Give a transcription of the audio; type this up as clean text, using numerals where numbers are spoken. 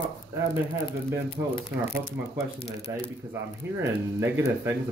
I haven't been posting our Pokemon question of the day because I'm hearing negative things.